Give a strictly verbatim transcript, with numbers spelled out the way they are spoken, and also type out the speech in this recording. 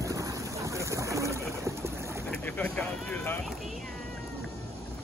你點解咬住他？